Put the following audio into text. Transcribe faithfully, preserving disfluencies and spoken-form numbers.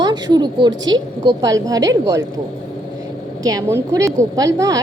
আর শুরু করছি গোপাল ভাঁড়ের গল্প। কেমন করে গোপাল ভাঁড়।